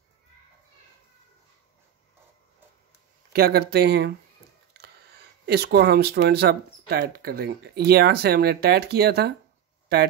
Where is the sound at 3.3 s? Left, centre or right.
Right.